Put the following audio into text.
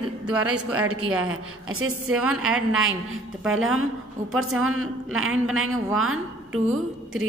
द्वारा इसको ऐड किया है। ऐसे 7 ऐड 9, तो पहले हम ऊपर 7 लाइन बनाएंगे, 1 2 3।